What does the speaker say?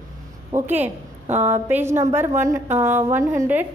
Okay, page number 100.